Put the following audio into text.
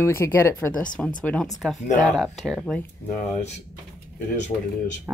We could get it for this one so we don't scuff that up terribly. No, it is what it is.